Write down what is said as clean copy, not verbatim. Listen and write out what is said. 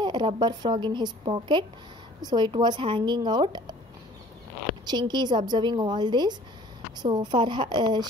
Rubber frog in his pocket, so it was hanging out. Chinki is observing all this. So